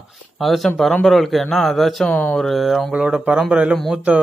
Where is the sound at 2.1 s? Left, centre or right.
Left.